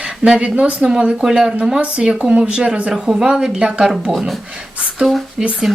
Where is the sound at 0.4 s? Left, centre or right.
Right.